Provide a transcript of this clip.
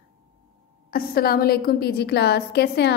अस्सलाम वालेकुम PG class, कैसे हैं?